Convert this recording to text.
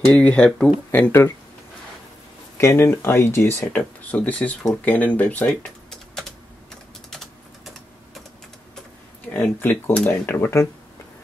Here you have to enter Canon IJ setup. So this is for Canon website, and click on the enter button.